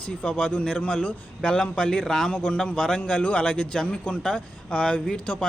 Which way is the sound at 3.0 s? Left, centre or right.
Left.